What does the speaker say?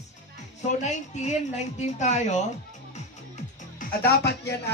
So 19 tayo. Dapat yan.